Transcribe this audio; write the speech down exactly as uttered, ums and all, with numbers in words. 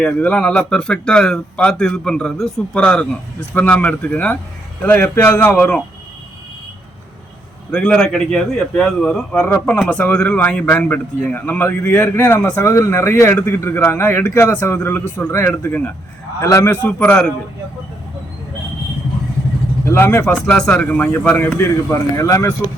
இதெல்லாம் நல்லா பெர்ஃபெக்டாக பார்த்து இது பண்ணுறது சூப்பராக இருக்கும். மிஸ் பண்ணாமல் எடுத்துக்கோங்க. இதெல்லாம் எப்பயாவது தான் வரும், ரெகுலராக கிடைக்காது, எப்பயாவது வரும். வர்றப்ப நம்ம சகோதரிகள் வாங்கி பயன்படுத்திக்கங்க. நம்ம இது ஏற்கனவே நம்ம சகோதரிகள் நிறைய எடுத்துக்கிட்டு இருக்கிறாங்க. எடுக்காத சகோதரிகளுக்கு சொல்கிறேன், எடுத்துக்கோங்க. எல்லாமே சூப்பராக இருக்குது. எல்லாமே ஃபஸ்ட் கிளாஸாக இருக்குமா. இங்கே பாருங்கள், எப்படி இருக்குது பாருங்கள். எல்லாமே சூப்பர்.